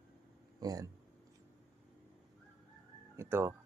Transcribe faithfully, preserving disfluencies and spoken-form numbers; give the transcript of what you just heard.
Yan. Ito.